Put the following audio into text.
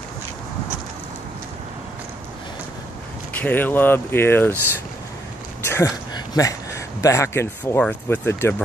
Caleb is back and forth with the